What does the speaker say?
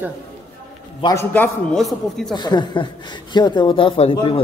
V-aș ruga frumos să poftiți afară. Ia uite, mă, afară din primă.